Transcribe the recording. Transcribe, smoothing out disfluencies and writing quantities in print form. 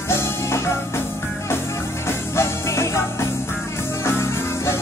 Wake me up. Wake me up.